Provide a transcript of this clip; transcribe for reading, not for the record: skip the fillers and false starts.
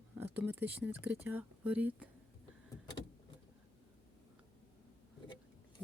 Автоматичне відкриття воріт.